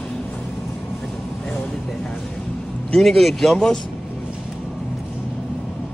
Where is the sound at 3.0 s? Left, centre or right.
Centre.